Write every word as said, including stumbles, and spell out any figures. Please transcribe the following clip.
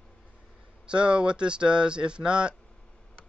So what this does, if not,